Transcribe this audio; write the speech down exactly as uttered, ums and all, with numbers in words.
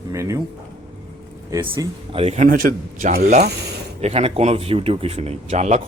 Menu, AC, আর এখানে হচ্ছে জানলা। এখানে কোনো ভিউ টিউ কিছু নেই, জানলা।